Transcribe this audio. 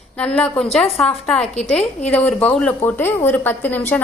நல்லா கொஞ்சம் சாஃப்டாக ஆக்கிட்டு இதை ஒரு பவுலில் போட்டு ஒரு 10 நிமிஷம்.